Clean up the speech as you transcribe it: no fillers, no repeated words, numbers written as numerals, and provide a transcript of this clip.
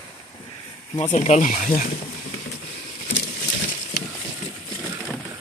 Vamos a acercarlo más allá.